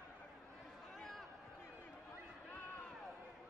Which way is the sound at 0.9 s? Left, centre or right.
Centre.